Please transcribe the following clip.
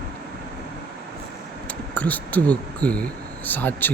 கிறிஸ்துவுக்கு சாட்சி.